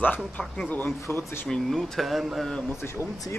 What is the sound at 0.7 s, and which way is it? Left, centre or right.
Speech, left.